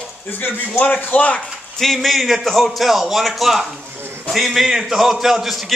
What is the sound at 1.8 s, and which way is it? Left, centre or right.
A man's voice, centre.